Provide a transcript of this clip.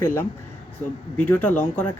ফেললাম। সো ভিডিওটা লং করার।